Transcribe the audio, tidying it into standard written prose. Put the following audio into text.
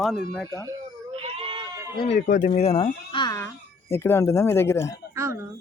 బాగుంది ఇది మేక. ఏమి ఇది కోతి మీదేనా? ఇక్కడే ఉంటుందా మీ దగ్గర? అవును.